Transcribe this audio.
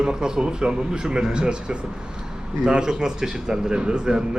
Nasıl olur şu anda onu düşünmedim işin açıkçası. Daha çok nasıl çeşitlendirebiliriz? Yani.